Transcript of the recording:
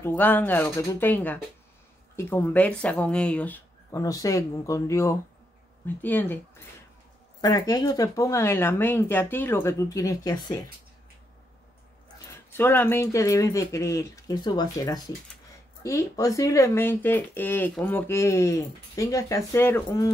Tu ganga, lo que tú tengas, y conversa con ellos, con Osegun, con Dios, ¿me entiendes? Para que ellos te pongan en la mente a ti lo que tú tienes que hacer. Solamente debes de creer que eso va a ser así. Y posiblemente como que tengas que hacer un